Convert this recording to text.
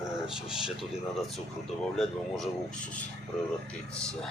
Ще туди треба цукру додати, бо може в уксус превратитися.